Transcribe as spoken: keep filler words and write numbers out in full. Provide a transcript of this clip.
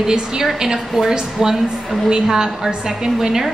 This year, and of course, once we have our second winner.